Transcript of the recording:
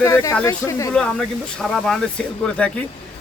কালেকশনগুলো আমরা কিন্তু সারা বাংলাদেশ সেল করে থাকি।